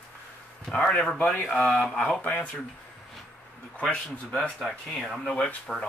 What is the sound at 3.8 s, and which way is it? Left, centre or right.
Speech, left.